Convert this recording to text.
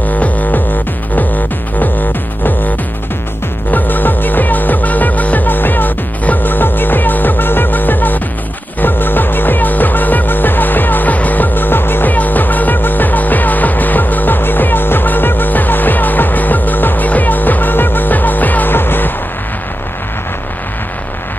(no speech)